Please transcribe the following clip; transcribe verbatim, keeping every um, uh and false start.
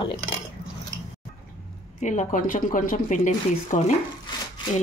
ఇలా కొంచెం కొంచెం పిండిని తీసుకొని.